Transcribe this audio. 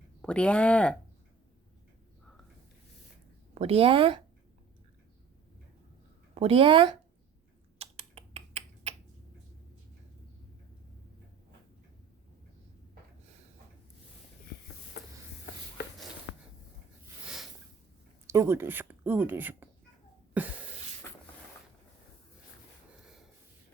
보리야, 보리야, 보리야. 으구두, 으구두.